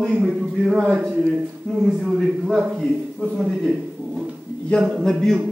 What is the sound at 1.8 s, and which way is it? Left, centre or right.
A man's voice, centre.